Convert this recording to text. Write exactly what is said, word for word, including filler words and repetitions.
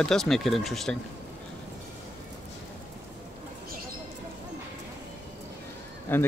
That does make it interesting. And